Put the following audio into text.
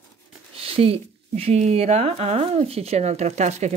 Si gira, ah, ci c'è un'altra tasca che